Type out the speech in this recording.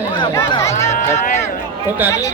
โอกาสนี้